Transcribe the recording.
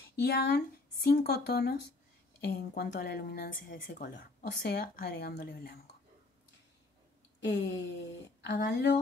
Y hagan 5 tonos en cuanto a la luminancia de ese color, o sea, agregándole blanco. Háganlo.